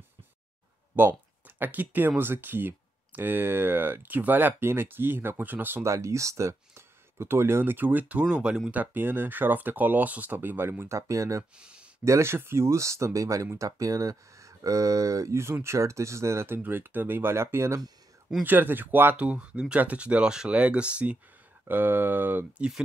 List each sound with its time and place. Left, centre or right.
1.0 s speech: right
5.9 s speech: right; by 8.7 s centre
8.7 s speech: right
11.5 s speech: centre
12.0 s speech: right
18.4 s speech: right
19.2 s speech: centre
21.6 s speech: right